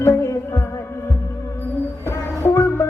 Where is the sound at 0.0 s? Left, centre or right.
Left.